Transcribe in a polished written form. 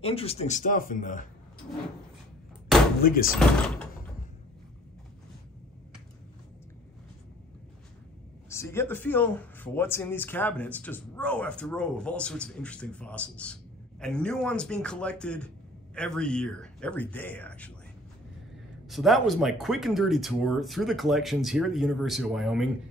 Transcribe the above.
Interesting stuff in the Ligaseum. So you get the feel for what's in these cabinets, just row after row of all sorts of interesting fossils. And new ones being collected every year, every day actually. So that was my quick and dirty tour through the collections here at the University of Wyoming.